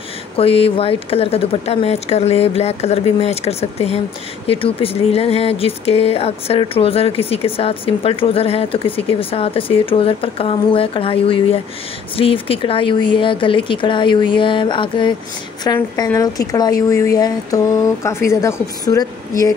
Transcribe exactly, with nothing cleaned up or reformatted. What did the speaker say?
कोई white colour का दुपट्टा match कर ले, ब्लैक कलर भी मैच कर सकते हैं। ये to piece linen है जिसके अक्सर ट्राउज़र किसी के साथ सिंपल ट्राउज़र है तो किसी के साथ ऐसे ट्राउज़र पर काम हुआ है, कढ़ाई हुई हुई है, स्लीव की कढ़ाई हुई है, गले की कढ़ाई हुई है, आगे फ्रंट पैनल की कढ़ाई हुई हुई है। तो काफ़ी ज़्यादा खूबसूरत ये।